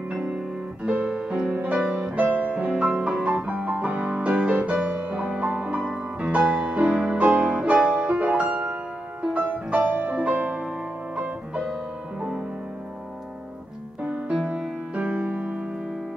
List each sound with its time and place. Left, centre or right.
0.1 s music: centre
1.8 s music: centre
2.1 s music: right
2.9 s music: centre
3.4 s music: right
14.3 s music: right